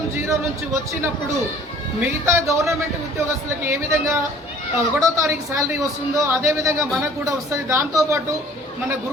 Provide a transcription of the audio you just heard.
0 నుంచి వచ్చినప్పుడు మిగతా గవర్నమెంట్ ఉద్యోగస్తులకి ఏ విధంగా 1వ తారీఖు శాలరీ వస్తుందో అదే విధంగా మనకు కూడా వస్తుంది. దాంతోపాటు మన.